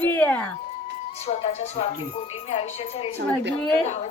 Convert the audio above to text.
स्वतःच्या स्वार्थीपोटी मी आयुष्याच्या रेसमध्ये मागीर? धावत.